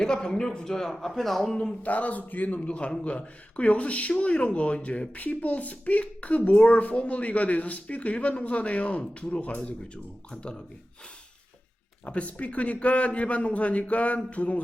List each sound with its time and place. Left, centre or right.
0.0 s a man's voice: centre
1.8 s a man's voice: left
12.0 s a man's voice: left